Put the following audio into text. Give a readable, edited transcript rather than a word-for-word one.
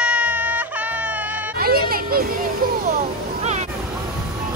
I think this is cool.